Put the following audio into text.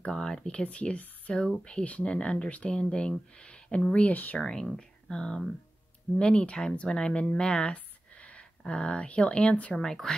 God because he is so patient and understanding and reassuring. Many times when I'm in Mass, he'll answer my